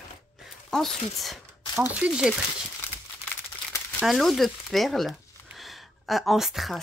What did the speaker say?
Ensuite j'ai pris un lot de perles en strass.